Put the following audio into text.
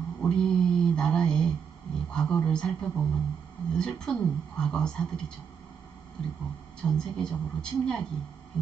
우리나라의 과거를 살펴보면 슬픈 과거사들이죠. 그리고 전 세계적으로 침략이